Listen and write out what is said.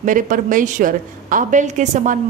मेरे परमेश्वर, आबेल के समान।